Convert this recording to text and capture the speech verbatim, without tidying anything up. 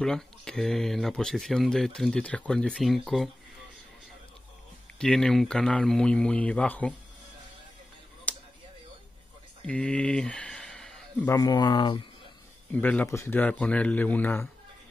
Que en la posición de treinta y tres cuarenta y cinco tiene un canal muy muy bajo y vamos a ver la posibilidad de ponerle una.